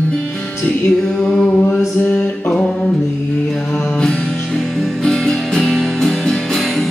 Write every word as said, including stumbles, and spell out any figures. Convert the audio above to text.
To you, or was it only a dream?